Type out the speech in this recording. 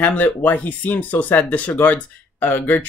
Hamlet, why he seems so sad, disregards Gertrude.